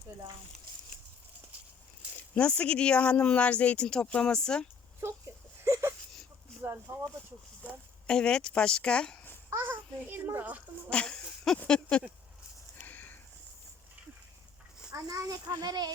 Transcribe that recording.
Selam. Nasıl gidiyor hanımlar zeytin toplaması? Çok kötü. Çok güzel. Hava da çok güzel. Evet, başka? Zeytin de. Anneanne kameraya.